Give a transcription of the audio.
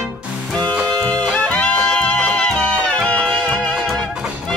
(no speech)